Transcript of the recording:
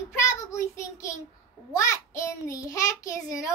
You're probably thinking, what in the heck is an